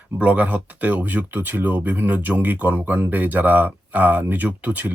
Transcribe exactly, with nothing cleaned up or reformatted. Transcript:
Blogger হত্যাতে অভিযুক্ত ছিল, বিভিন্ন জঙ্গি কর্মকাণ্ডে যারা নিযুক্ত ছিল।